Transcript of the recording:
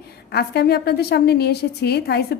আজকে আমি আপনাদের সামনে নিয়ে এসেছি থাই স্যুপ।